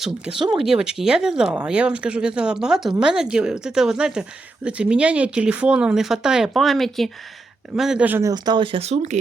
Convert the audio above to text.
Сумки. Сумок, девочки, я в'язала. Я вам скажу, в'язала багато. В мене, вот это, вот, знаєте, вот это міняння телефонів, не хватає пам'яті. У мене навіть не осталося сумки.